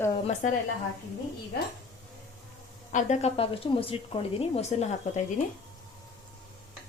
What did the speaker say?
ಮಸಾಲೆ ಎಲ್ಲ ಹಾಕಿದ್ದೀನಿ. ಈಗ ಅರ್ಧ ಕಪ್ ಆಗೋಷ್ಟು ಮೊಸರು ಇಟ್ಕೊಂಡಿದ್ದೀನಿ, ಮೊಸರನ್ನ ಹಾಕೋತಾ ಇದ್ದೀನಿ.